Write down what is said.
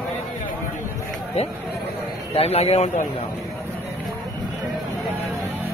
Time लागेगा म्हणतो.